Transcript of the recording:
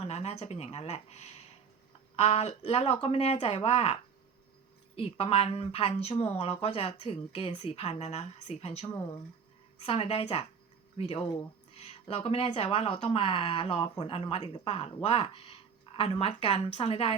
นะน่าจะเป็นอย่างนั้นแหละ แล้วเราก็ไม่แน่ใจว่า อีกประมาณ1,000ชั่วโมง เราก็จะถึงเกณฑ์4,000แล้วนะ4,000ชั่วโมง สร้างรายได้จากวิดีโอ เราก็ไม่แน่ใจว่าเราต้องมารอผลอนุมัติอีกหรือเปล่า หรือว่า อนุมัติการสร้างรายได้